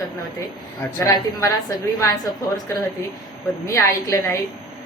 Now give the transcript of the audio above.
नव्हते. घरातील मला सगळी माणसं फोर्स करत होती, पण मी ऐकलं नाही.